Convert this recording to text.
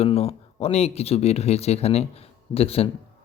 জন্য অনেক কিছু বের হয়েছে এখানে, দেখছেন।